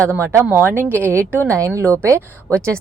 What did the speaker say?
అనమాట. Morning 8 to 9 లోపే వచ్చేస్తారు.